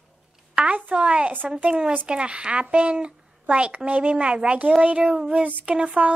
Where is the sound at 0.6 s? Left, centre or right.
Right.